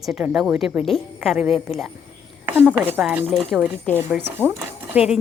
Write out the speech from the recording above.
വെച്ചിട്ടുണ്ട് ഒരു പിടി കറിവേപ്പില. നമുക്കൊരു പാനിലേക്ക് 1 ടേബിൾ സ്പൂൺ.